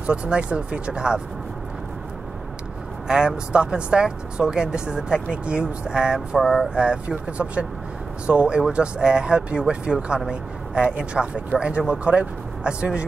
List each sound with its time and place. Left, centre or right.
0.0 s speech: right
3.1 s speech: centre
6.7 s speech: right